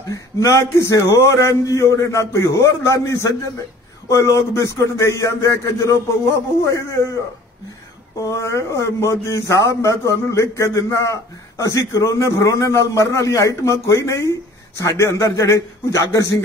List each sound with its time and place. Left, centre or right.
0.1 s speech: left
8.2 s speech: left